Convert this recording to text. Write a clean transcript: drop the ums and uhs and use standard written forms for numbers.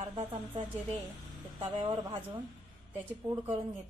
अर्धा चमचा जिरे तव्यावर भाजून त्याची पूड करून घेतली.